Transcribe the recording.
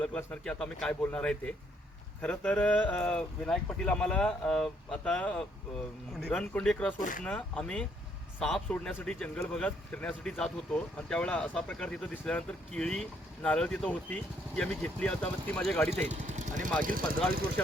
ओळखलं असणार की आता आम्ही काय बोलणार आहे ते. खरं तर विनायक पाटील आम्हाला आता रणकोंडी क्रॉसवरनं आम्ही साप सोडण्यासाठी जंगल भागात फिरण्यासाठी जात होतो आणि त्यावेळेला असा प्रकार तिथं दिसल्यानंतर केळी, नारळ तिथं होती, ती आम्ही घेतली. आता ती माझ्या गाडीत आहे आणि मागील 15-20 वर्षात.